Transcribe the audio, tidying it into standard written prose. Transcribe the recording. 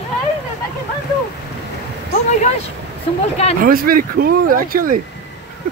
Ay, me está quemando. Oh my gosh, es un volcán. Oh, it's very cool, actually.